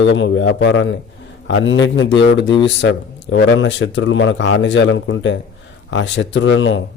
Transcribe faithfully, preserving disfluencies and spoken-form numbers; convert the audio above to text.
వ్యాపారాన్ని అన్నిటిని దేవుడు దీవిస్తాడు. ఎవరన్నా శత్రువులు మనకు హాని చేయాలనుకుంటే ఆ శత్రువులను.